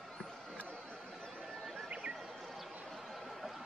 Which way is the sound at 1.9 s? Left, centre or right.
Right.